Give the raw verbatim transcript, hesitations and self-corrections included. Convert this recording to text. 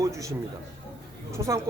주십니다. 초상권.